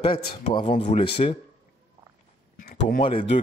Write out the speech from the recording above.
Répète, avant de vous laisser, pour moi, les deux